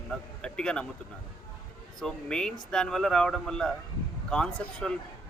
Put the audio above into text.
గట్టిగా నమ్ముతున్నాను. So mains దానివల్ల రావడం వల్ల కాన్సెప్చువల్.